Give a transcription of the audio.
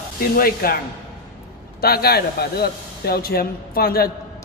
定位杆，大概的把这个标签放在。